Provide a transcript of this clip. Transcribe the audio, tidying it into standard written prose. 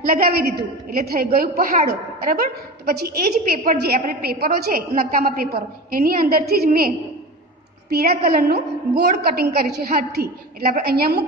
લગાવી દીધું એટલે થઈ ગયું પહાડો, બરાબર? તો પછી એ જ પેપર, જે આપણે પેપરો છે, નકામા પેપરો, એની અંદરથી જ મેં પીળા કલરનું ગોળ કટિંગ કર્યું છે હાથથી. એટલે આપણે અહીંયા મૂકી.